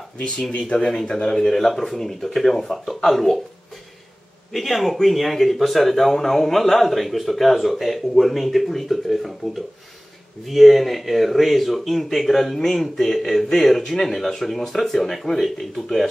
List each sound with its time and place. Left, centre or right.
0.5 s speech: left
0.7 s speech: left
4.5 s speech: centre
10.4 s speech: centre